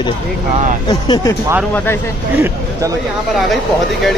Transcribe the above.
हाँ मारू बता इसे। चलो यहाँ पर आ गई बहुत ही।